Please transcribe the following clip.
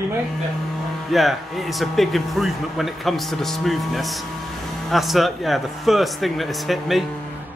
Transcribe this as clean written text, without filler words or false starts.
Mate? Yeah, it is a big improvement when it comes to the smoothness. That's yeah, the first thing that has hit me.